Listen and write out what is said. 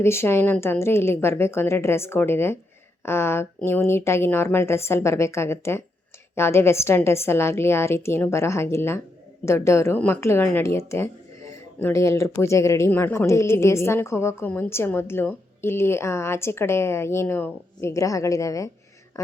ವಿಷಯ ಏನಂತಂದರೆ, ಇಲ್ಲಿಗೆ ಬರಬೇಕು ಅಂದರೆ ಡ್ರೆಸ್ ಕೋಡ್ ಇದೆ. ನೀವು ನೀಟಾಗಿ ನಾರ್ಮಲ್ ಡ್ರೆಸ್ಸಲ್ಲಿ ಬರಬೇಕಾಗತ್ತೆ. ಯಾವುದೇ ವೆಸ್ಟರ್ನ್ ಡ್ರೆಸ್ಸಲ್ಲಾಗಲಿ ಆ ರೀತಿ ಏನೂ ಬರೋ ಹಾಗಿಲ್ಲ. ದೊಡ್ಡವರು, ಮಕ್ಳುಗಳು ನಡೆಯುತ್ತೆ. ನೋಡಿ, ಎಲ್ಲರೂ ಪೂಜೆಗೆ ರೆಡಿ ಮಾಡ್ಕೊಂಡು. ಇಲ್ಲಿ ದೇವಸ್ಥಾನಕ್ಕೆ ಹೋಗೋಕ್ಕೂ ಮುಂಚೆ ಮೊದಲು ಇಲ್ಲಿ ಆಚೆ ಕಡೆ ಏನು ವಿಗ್ರಹಗಳಿದ್ದಾವೆ.